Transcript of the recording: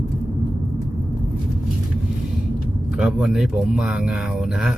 ครับวันนี้ผมมางาวนะฮะ